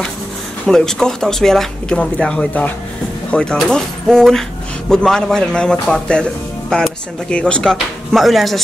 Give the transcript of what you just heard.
Mulla on yksi kohtaus vielä, mikä mun pitää hoitaa loppuun. Mut mä aina vaihdan nuo omat vaatteet päälle sen takia, koska mä yleensä.